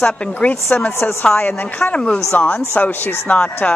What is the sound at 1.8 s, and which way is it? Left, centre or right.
Speech, left.